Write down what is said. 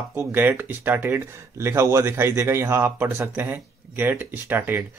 आपको get started लिखा हुआ दिखाई देगा। यहाँ आप पढ़ सकते हैं गेट स्टार्टेड।